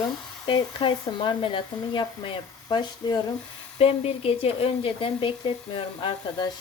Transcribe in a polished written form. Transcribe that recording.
Ve kayısı marmelatımı yapmaya başlıyorum. Ben bir gece önceden bekletmiyorum arkadaşlar.